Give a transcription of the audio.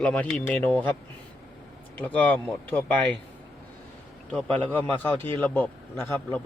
เรามาที่เมนูครับ แล้วก็โหมดทั่วไป ทั่วไปแล้วก็มาเข้าที่ระบบนะครับระบบ